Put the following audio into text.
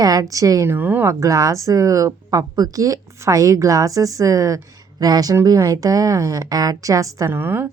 Add చేయను. ఒక glass పప్పుకి 5 గ్లాసెస్ రేషన్ బియ్యం అయితే యాడ్ చేస్తాను.